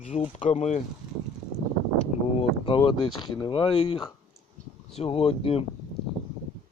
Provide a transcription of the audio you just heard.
Зубками. От, на водички немає їх сьогодні.